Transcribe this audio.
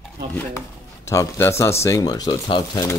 Top 10. Top. That's not saying much though. Top 10.